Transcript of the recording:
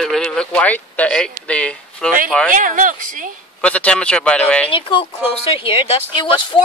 It really look white? The egg, the fluid part? Yeah, look, see? What's the temperature, by the way? Can you go closer here? It was